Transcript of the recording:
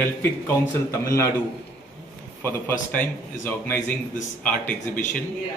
Delphic Council Tamil Nadu for the first time is organizing this art exhibition.